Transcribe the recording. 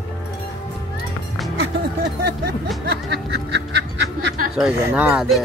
Soy ganado.